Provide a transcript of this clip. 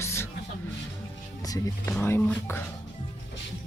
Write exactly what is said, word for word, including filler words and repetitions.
Це від Primark.